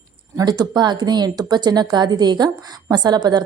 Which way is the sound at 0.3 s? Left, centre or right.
Centre.